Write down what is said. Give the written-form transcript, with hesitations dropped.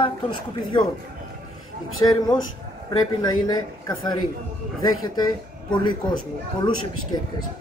Των σκουπιδιών. Η Ψέριμος πρέπει να είναι καθαρή. Δέχεται πολύ κόσμο, πολλούς επισκέπτες.